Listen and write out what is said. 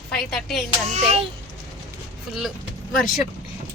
5:30 అయింది అంతే. ఫుల్ వర్షం.